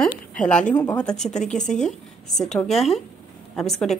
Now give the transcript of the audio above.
फैला ली हूँ, बहुत अच्छे तरीके से ये सेट हो गया है। अब इसको।